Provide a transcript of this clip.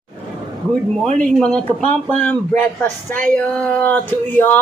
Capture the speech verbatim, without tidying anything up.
Good morning mga kapampam! Breakfast tayo! Tuyo!